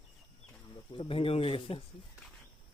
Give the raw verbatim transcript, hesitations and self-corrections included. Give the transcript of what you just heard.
সব ভেঙে ভেঙে গেছে।